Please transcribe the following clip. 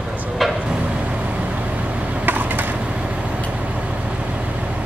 (no speech)